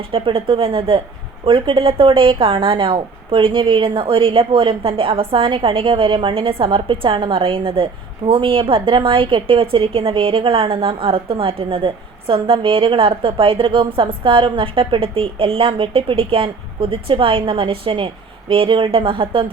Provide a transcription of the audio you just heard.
നഷ്ടപ്പെടുത്തുവെന്നത് ഉൾക്കിടിലത്തോടെയേ കാണാനാവൂ. പൊഴിഞ്ഞുവീഴുന്ന ഒരില പോലും തന്റെ അവസാന കണിക വരെ മണ്ണിന് സമർപ്പിച്ചാണ് മറയുന്നത്. ഭൂമിയെ ഭദ്രമായി കെട്ടിവച്ചിരിക്കുന്ന വേരുകളാണ് നാം അറുത്തുമാറ്റുന്നത്. സ്വന്തം വേരുകളറുത്ത് പൈതൃകവും സംസ്കാരവും നഷ്ടപ്പെടുത്തി എല്ലാം വെട്ടിപ്പിടിക്കാൻ കുതിച്ചുപായുന്ന മനുഷ്യന് വേരുകളുടെ മഹത്വം.